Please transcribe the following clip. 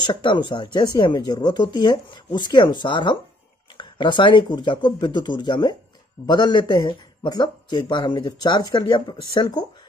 आवश्यकता अनुसार जैसी हमें जरूरत होती है उसके अनुसार हम रासायनिक ऊर्जा को विद्युत ऊर्जा में बदल लेते हैं। मतलब एक बार हमने जब चार्ज कर लिया सेल को,